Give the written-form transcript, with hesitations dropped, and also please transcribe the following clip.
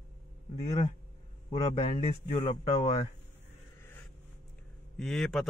दिख रहा है पूरा बैंडेज जो लपटा हुआ है, ये पता।